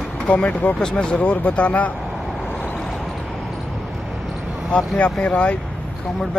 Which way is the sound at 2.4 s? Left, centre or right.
Left.